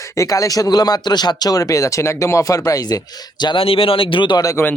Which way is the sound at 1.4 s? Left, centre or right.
Left.